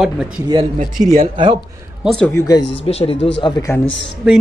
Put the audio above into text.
Material. I hope most of you guys, especially those Africans, they